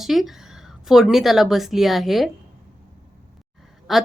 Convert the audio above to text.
अशी फोडणी त्याला बसली आहे.